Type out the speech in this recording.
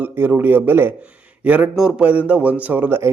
ಈರುಳ್ಳಿಯ ಬೆಲೆ 200 ರೂಪಾಯಿದಿಂದ 1008.